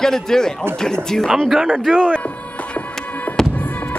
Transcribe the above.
Gonna do it. I'm gonna do it. I'm gonna do it.